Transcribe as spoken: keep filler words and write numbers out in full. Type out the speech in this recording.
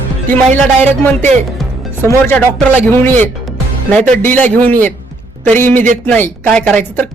ती महिला डायरेक्ट म्हणते, समोरच्या डॉक्टरला घेऊन ये, नाहीतर डीला घेऊन ये, तरीही मी देत नाही. काय करायचं तर.